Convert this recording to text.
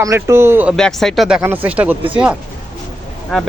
আমরা একটু ব্যাক সাইডটা দেখানোর চেষ্টা করতেছি। হ্যাঁ।